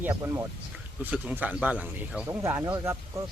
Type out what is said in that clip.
งียบกันหมด รู้สึกสงสารบ้านหลังนี้เขา สงสารเขาครับก็